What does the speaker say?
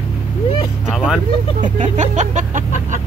Aman.